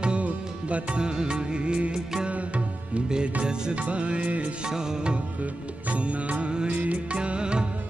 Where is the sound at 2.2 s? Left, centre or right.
Right.